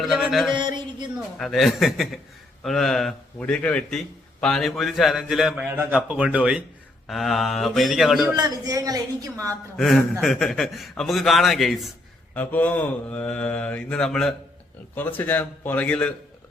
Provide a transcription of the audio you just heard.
വന്ന് കയറിയിരിക്കുന്നു. അതെ, നമ്മള് മുടിയൊക്കെ വെട്ടി പാനിപൂരി ചാലഞ്ചില് മേഡം കപ്പ് കൊണ്ടുപോയി. അപ്പൊ എനിക്ക് അങ്ങോട്ട് ഇനിയുള്ള വിജയങ്ങൾ എനിക്ക് മാത്രം സ്വന്തം. നമുക്ക് കാണാം ഗെയ്സ്. അപ്പോ ഇന്ന് നമ്മള് കുറച്ച് ഞാൻ പുറകില്.